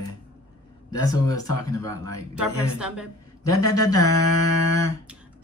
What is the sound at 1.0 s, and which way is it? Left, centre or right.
Speech, centre.